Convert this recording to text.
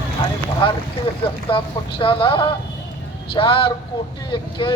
आणि भारतीय जनता पक्षाला 4 कोटी.